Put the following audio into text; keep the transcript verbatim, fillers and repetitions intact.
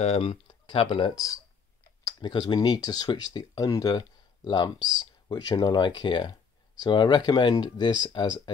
um, cabinets, because we need to switch the under lamps, which are non-IKEA. So I recommend this as